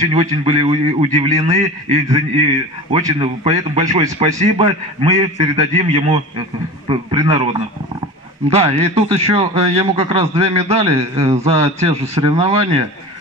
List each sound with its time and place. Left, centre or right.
0.0 s a man's voice: centre